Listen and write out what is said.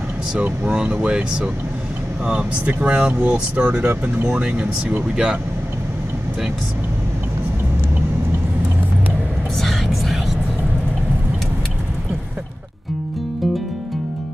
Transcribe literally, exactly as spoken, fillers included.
So we're on the way. So um, stick around. We'll start it up in the morning and see what we got. Thanks. So excited.